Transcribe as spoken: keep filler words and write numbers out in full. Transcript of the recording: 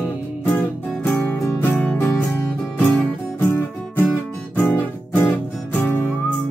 (no speech)